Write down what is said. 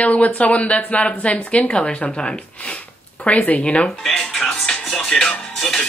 Dealing with someone that's not of the same skin color sometimes. Crazy, you know? Bad cops, fuck it up for the